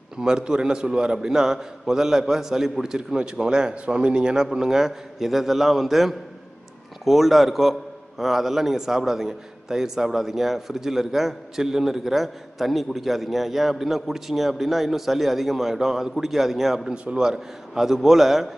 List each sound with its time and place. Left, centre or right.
0.2 s a man's voice: centre
16.9 s a man's voice: right
17.3 s a man's voice: centre